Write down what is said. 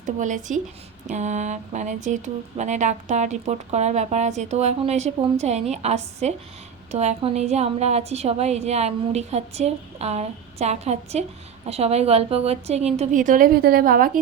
বলেছি, মানে যেহেতু মানে ডাক্তার রিপোর্ট করার ব্যাপার আছে, তো এখনও এসে পৌঁছায়নি, আসছে। তো এখন এই যে আমরা আছি সবাই, এই যে মুড়ি খাচ্ছে আর চা খাচ্ছে আর সবাই গল্প করছে, কিন্তু ভিতরে ভিতরে বাবা।